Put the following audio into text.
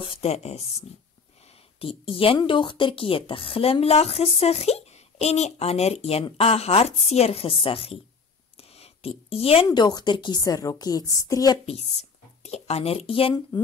Is nie. Die een dogtertjie het 'n glimlaggesiggie en die ander een 'n hartseer gesiggie. Die een dogtertjie se rokkie het streepies, die ander een.